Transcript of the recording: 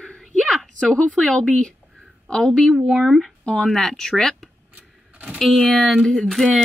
Yeah, so hopefully I'll be warm on that trip. And then